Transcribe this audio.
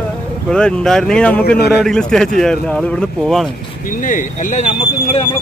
ഇവിടെ ഉണ്ടായിരുന്നെങ്കിൽ നമുക്ക് ഇന്ന് ഇവിടെ എവിടെയെങ്കിലും സ്റ്റേ ചെയ്യായിരുന്നു. ആൾ ഇവിടുന്ന് പോവാണ്. പിന്നെ അല്ല, നമുക്ക് നിങ്ങൾ നമ്മളെ.